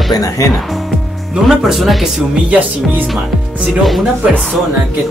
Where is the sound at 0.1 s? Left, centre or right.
Left.